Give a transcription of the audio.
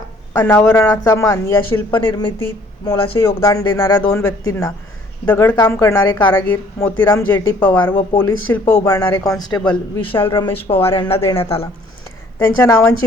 अनावरणाचा मान या शिल्पनिर्मितीत मोलाचे योगदान देणाऱ्या दोन व्यक्तींना, दगडकाम करणारे कारागीर मोतीराम जेटी पवार व पोलीस शिल्प उभारणारे कॉन्स्टेबल विशाल रमेश पवार यांना देण्यात आला. त्यांच्या नावांची.